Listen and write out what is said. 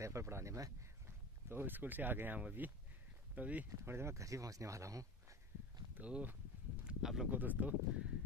पर पढ़ाने में। तो स्कूल से आ गया हूँ अभी, तो अभी थोड़ी देर में घर ही पहुँचने वाला हूँ। तो आप लोग को दोस्तों।